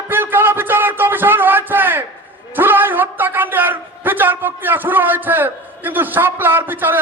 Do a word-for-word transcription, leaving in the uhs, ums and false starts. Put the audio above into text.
পিলখানা বিচারের কমিশন হয়েছে, জুলাই হত্যাকাণ্ডের বিচার প্রক্রিয়া শুরু হয়েছে, কিন্তু শাপলার বিচারের।